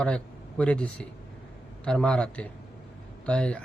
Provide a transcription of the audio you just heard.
করে দিছি তার মার হাতে। তাই।